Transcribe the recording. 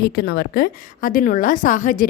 ആഗ്രഹിക്കുന്നവർക്ക് അതിനുള്ള സാഹചര്യം.